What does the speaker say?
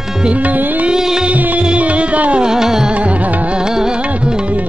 دن دا۔